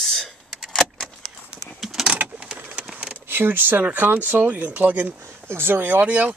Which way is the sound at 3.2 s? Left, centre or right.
Right.